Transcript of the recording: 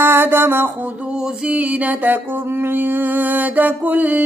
آدم خذوا زينتكم عند كل.